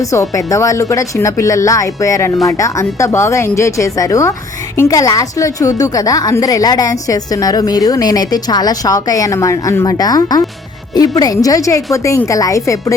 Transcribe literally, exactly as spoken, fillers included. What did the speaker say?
So పెద్దవాళ్ళు కూడా చిన్నపిల్లల్లా అయిపోయారనమాట, అంత బాగా ఎంజాయ్ చేశారు. ఇంకా లాస్ట్లో చూద్దు కదా అందరు ఎలా డ్యాన్స్ చేస్తున్నారో మీరు. నేనైతే చాలా షాక్ అయ్యాను అనమాట. ఇప్పుడు ఎంజాయ్ చేయకపోతే ఇంకా లైఫ్ ఎప్పుడు.